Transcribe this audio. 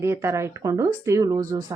ಇದೇ ಥರ ಇಟ್ಕೊಂಡು ಸ್ಲೀವ್ ಲೂಸು ಸಹ.